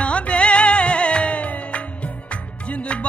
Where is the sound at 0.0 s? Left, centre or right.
Left.